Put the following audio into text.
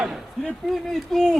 Кріпи мій дух!